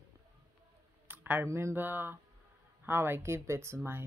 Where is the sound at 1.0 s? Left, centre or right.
Right.